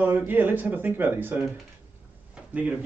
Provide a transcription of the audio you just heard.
So yeah, let's have a think about these. So negative.